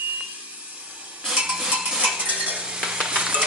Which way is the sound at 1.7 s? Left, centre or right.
Right.